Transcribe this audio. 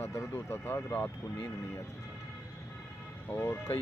दर्द होता था, रात को नींद नहीं आती थी और कई।